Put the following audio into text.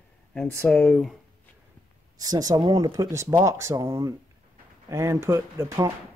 And so since I wanted to put this box on and put the pump